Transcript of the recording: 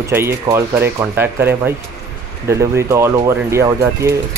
चाहिए कॉल करें, कांटेक्ट करें भाई। डिलीवरी तो ऑल ओवर इंडिया हो जाती है।